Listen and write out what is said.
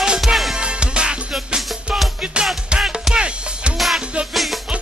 Wait and rock the beat. Funky Dust and wait and rock the beat.